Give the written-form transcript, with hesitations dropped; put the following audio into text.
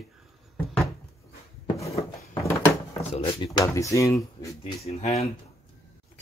So let me plug this in with this in hand.